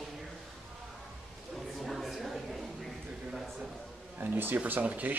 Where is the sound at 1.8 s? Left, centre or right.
Centre.